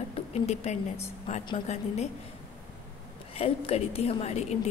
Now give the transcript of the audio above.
To independence. Mahatma Gandhi ने help करी थी हमारी।